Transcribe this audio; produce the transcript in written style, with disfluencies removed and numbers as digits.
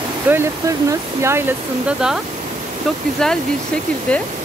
Böyle Fırnız Yaylası'nda da çok güzel bir şekilde.